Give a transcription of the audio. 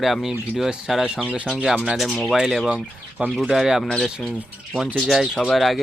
আমি ভিডিও ছাড়ার সঙ্গে সঙ্গে আপনাদের মোবাইল এবং কম্পিউটারে আপনাদের পৌঁছে যায় সবার আগে।